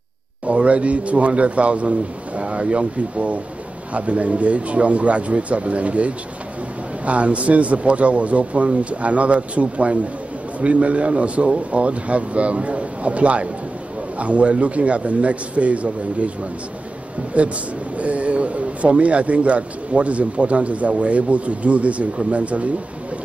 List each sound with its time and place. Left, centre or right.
0.5 s speech: right
17.9 s speech: right